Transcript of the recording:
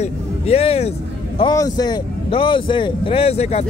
10, 11, 12, 13, 14.